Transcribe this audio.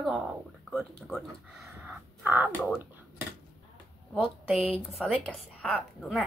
Agora, agora, agora. Agora. Voltei. Não falei que ia ser rápido, né?